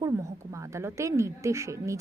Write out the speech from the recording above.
মহকুমা আদালতের নির্দেশে।